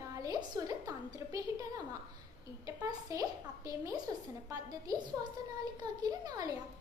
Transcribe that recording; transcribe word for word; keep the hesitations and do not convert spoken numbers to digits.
නාලයේ ස්වර තන්ත්‍ර පිහිටනවා. ඊට පස්සේ අපේ මේ ශ්වසන පද්ධතියේ ශ්වාසනාලිකා කියලා නාලයක්.